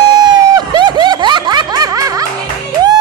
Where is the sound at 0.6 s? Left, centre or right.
Centre.